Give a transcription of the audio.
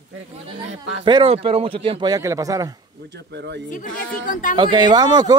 Pero esperó mucho tiempo allá que le pasara. Mucho esperó allí. Sí, porque si contamos. Ok, vamos con.